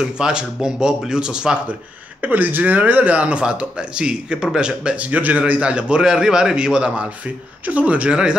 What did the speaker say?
In faccia il buon Bob, gli Usos Factory. E quelli di Generali Italia hanno fatto: beh sì, che problema c'è? Beh, signor Generali Italia, vorrei arrivare vivo ad Amalfi. A un certo punto Generali